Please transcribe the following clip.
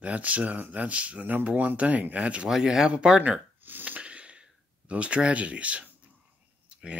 That's the number one thing. That's why you have a partner. Those tragedies.